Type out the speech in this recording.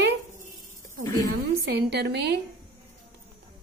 अभी हम सेंटर में।